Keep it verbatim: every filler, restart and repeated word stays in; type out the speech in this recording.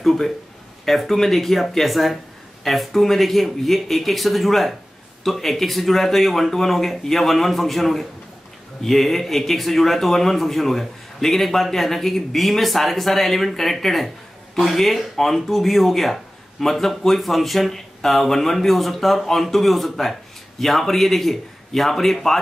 To पे, F two में देखिए आप कैसा है। एफ टू में देखिए ये एक एक से तो जुड़ा है, तो एक एक से जुड़ा है तो ये one two one हो गया या one one function हो गया। ये एक एक से जुड़ा है तो one one function हो गया। लेकिन एक बात ध्यान रखिए कि बी में सारे के सारे एलिमेंट कनेक्टेड हैं, तो ये ऑन टू भी हो गया, मतलब कोई function one one भी हो सकता है और ऑन टू भी हो सकता है। यहां पर ये देखिए, यहां पर ये पांच।